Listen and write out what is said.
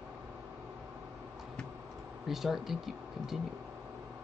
Restart, thank you. Continue.